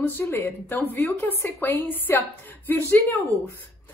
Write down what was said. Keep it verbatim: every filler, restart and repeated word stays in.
De ler. Então, viu que a sequência Virginia Woolf,